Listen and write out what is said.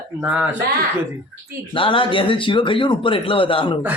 ના, શું ચીક્કી હતી? ના ના, ઘેરથી શીરો ખાઈ ગયો ને ઉપર એટલે વધારવાનું.